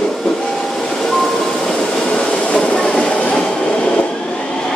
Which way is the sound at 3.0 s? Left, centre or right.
Left.